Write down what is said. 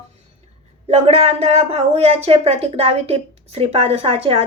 लंगडा आंधळा भाऊ याचे प्रतीक दाविती श्रीपाद साचे.